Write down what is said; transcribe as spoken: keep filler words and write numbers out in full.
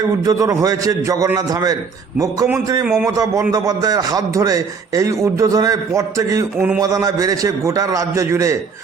উদ্বোধন হয়েছে জগন্নাথ ধামের। মুখ্যমন্ত্রী মমতা বন্দ্যোপাধ্যায়ের হাত ধরে এই উদ্বোধনের পর থেকেই উন্মাদনা বেড়েছে গোটা রাজ্য জুড়ে।